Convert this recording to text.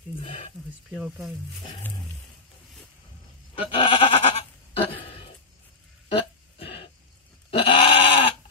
On respire pas.